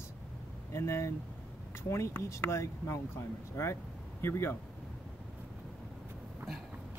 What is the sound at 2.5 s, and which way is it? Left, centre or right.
Speech, left.